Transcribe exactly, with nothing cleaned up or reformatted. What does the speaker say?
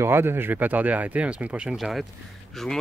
Dorade, je vais pas tarder à arrêter, la semaine prochaine j'arrête. Je vous montre.